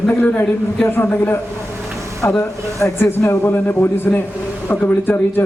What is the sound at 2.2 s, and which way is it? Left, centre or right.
A man's voice, left.